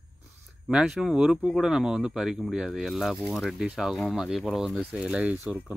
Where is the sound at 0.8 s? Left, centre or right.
Centre.